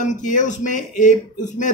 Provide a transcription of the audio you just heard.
की है, उसमें।